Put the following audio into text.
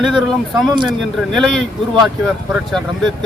மனிதர்களும் சமம் என்கின்ற நிலையை உருவாக்கியவர் புரட்சியாளர் அம்பேத்கர்.